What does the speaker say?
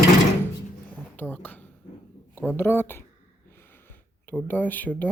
Отак. Квадрат. Туди, сюди.